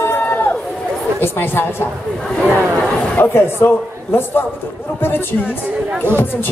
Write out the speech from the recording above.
It's my salsa. Okay, so let's start with a little bit of cheese. Can we put some cheese?